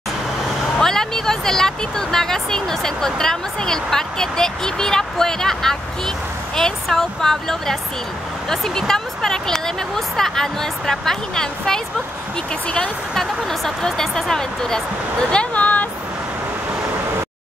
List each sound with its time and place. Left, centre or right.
0.7 s speech: centre
13.1 s speech: centre
15.3 s a sound: left